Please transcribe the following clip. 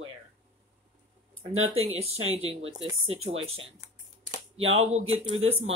Nothing is changing with this situation. Y'all will get through this month.